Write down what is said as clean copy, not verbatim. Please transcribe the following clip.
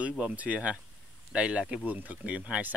Tưới bơm tia ha. Đây là cái vườn thực nghiệm 2 sào.